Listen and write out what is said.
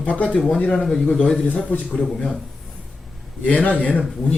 바깥에 원이라는 걸 이걸 너희들이 살포시 그려보면 얘나 얘는 본이.